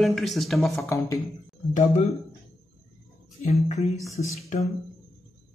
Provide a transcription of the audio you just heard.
Entry system of accounting. Double entry system.